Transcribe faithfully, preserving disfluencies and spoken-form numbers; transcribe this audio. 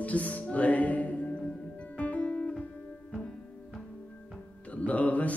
Display the love I